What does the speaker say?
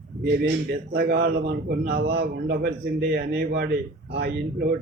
మేమేం బెత్తగాళ్ళమనుకున్నావా, ఉండవలసిందే అనేవాడే ఆ ఇంట్లో.